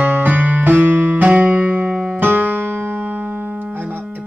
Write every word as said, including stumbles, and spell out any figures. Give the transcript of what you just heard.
I'm